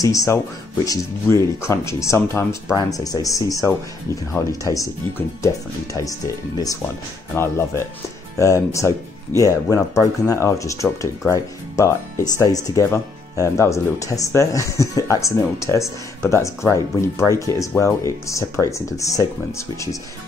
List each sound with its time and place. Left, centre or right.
0.0 s speech: centre